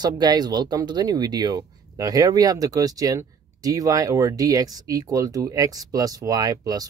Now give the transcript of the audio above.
What's up guys, welcome to the new video. Now here we have the question dy over dx equal to x plus y plus